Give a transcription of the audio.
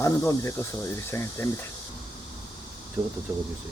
많은 도움이 될 것으로 이렇게 생각됩니다. 저것도 저것도 있어요.